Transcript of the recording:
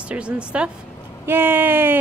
And stuff. Yay!